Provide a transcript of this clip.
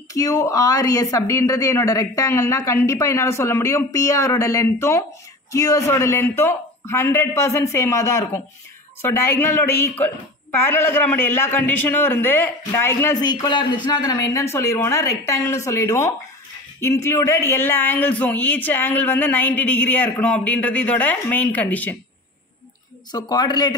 QRS அப்படின்றது என்னோட ரெக்டாங்கிள்னா கண்டிப்பாக என்னால் சொல்ல முடியும் பிஆரோட லென்த்தும் கியூஎஸோட லென்த்தும் 100% சேமாக தான் இருக்கும். ஸோ டயக்னலோட ஈக்குவல் பேரலோகிராமோட எல்லா கண்டிஷனும் இருந்து டயக்னல்ஸ் ஈக்குவலாக இருந்துச்சுன்னா அதை நம்ம என்னன்னு சொல்லிடுவோம்னா ரெக்டாங்கிள்னு சொல்லிடுவோம். இன்க்ளூடட் எல்லா ஆங்கிள்ஸும் ஈச் ஆங்கிள் வந்து 90 டிகிரியாக இருக்கணும் அப்படின்றது இதோட main condition. So quadrilateral.